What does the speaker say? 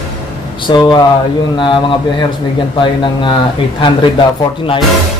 So, yun mga biyaheros, bigyan tayo ng 849.